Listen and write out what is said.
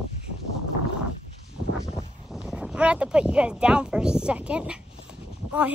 I'm gonna have to put you guys down for a second.